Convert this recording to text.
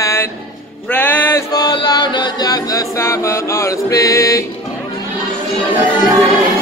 Friends for love, not just a summer or a spring.